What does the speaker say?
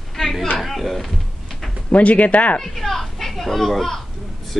Maybach. Yeah. When'd you get that? Probably like